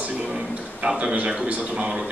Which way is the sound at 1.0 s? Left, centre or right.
Right.